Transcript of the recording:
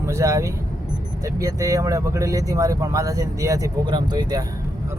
મજા આવી. તબિયત એ હમણાં બગડેલી હતી મારી, પણ માતાજીની દયાથી પ્રોગ્રામ તોય ત્યાં.